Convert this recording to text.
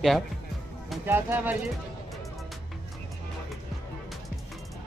क्या? क्या है हमारी?